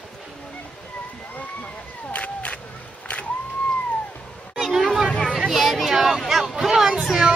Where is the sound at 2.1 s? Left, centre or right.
Left.